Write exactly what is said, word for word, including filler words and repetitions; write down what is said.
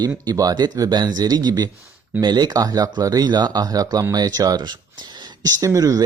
İbadet ve benzeri gibi melek ahlaklarıyla ahlaklanmaya çağırır. İşte mürüvvet.